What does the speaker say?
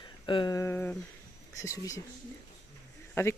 C'est celui-ci. Avec